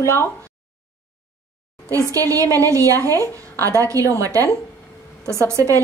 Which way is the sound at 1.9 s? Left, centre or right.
Right.